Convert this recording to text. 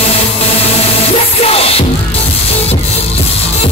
Let's go!